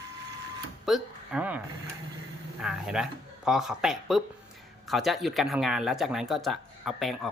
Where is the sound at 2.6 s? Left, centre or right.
Centre.